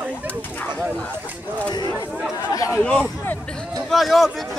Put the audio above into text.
Tuvayo.